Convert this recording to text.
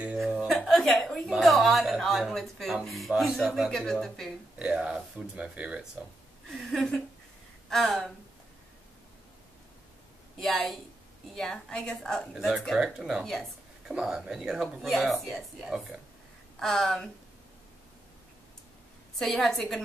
Okay, we can go on and on with food. He's really good with the food. Yeah, food's my favorite, so. Yeah, I guess Is that correct or no? Yes. Come on, man, you gotta help a brother out. Yes. Okay. So you have to say good.